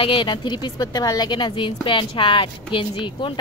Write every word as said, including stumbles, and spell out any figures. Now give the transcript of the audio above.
লাগে না three piece পরতে ভালো লাগে না jeans pant shirt গেঞ্জি, কোনটা?